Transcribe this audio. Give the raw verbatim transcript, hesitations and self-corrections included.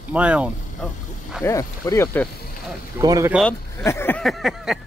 My own. Oh, cool. Yeah. What are you up to? Oh, going to the club?